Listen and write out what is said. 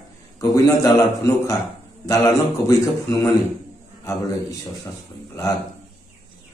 Kwbwino dalar phunukha, dalarno kwbwi khe phunukmani, abole Isor sa soi glak.